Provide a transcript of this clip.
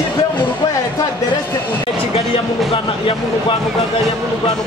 Ikipe yo mu rugo ya Etoile de l'Est Kigali yamunugwanugaga.